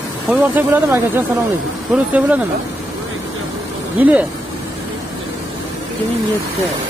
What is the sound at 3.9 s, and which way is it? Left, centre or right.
Speech, centre.